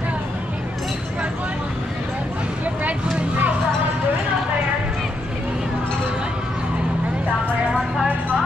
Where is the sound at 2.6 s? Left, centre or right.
Right.